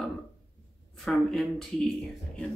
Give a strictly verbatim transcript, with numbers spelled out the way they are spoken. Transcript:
Um, from M T in